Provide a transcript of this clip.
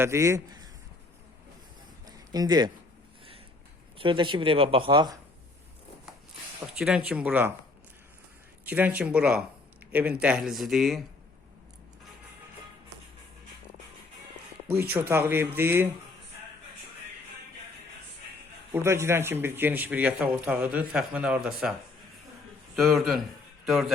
İndi çöldəki bir evə baxaq. Bax, girən kimi bura. Girən kimi bura evin dəhlizidir. Bu iki otaqlı evdir. Burada girən kimi bir geniş bir yataq otağıdır. Təxminən hardasa 4-ün 4-ə.